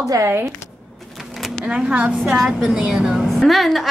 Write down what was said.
Day. And I have sad bananas. And then